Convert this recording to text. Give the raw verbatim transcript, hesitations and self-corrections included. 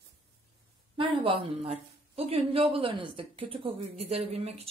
Merhaba hanımlar. Bugün lavabolarınızdaki kötü kokuyu giderebilmek için